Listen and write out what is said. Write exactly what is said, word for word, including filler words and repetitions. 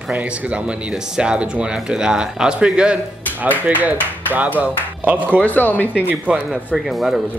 Pranks, because I'm gonna need a savage one after that. That was pretty good. That was pretty good. Bravo. Of course, the only thing you put in the freaking letter was a